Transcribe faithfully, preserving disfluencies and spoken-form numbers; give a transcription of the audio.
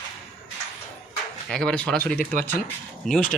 একেবারে সরাসরি দেখতে পাচ্ছেন নিউজটা।